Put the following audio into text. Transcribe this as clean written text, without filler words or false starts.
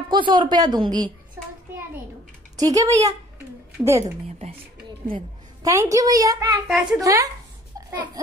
आपको 100 रुपया दूंगी। 100 रुपया दे दो। ठीक है भैया, दे दो भैया पैसे दे दो। Thank you भैया। पैसे दो। हैं?